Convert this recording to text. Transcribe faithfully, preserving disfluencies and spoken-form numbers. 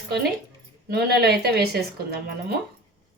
కొని నూనెలో అయితే వేసేసుకుందాం మనము.